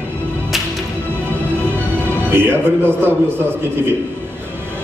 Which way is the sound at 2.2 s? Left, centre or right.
Right.